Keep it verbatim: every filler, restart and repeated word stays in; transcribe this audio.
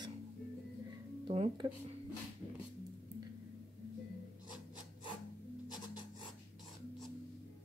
Donc.